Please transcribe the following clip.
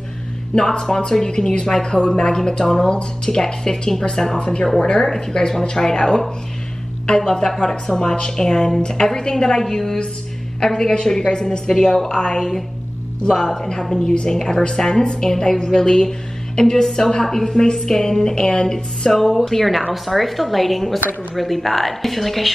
Not sponsored, you can use my code Maggie McDonald to get 15% off of your order if you guys want to try it out. I love that product so much, and everything that I used, everything I showed you guys in this video, I love and have been using ever since, and I really am just so happy with my skin, and it's so clear now. Sorry if the lighting was like really bad. I feel like I should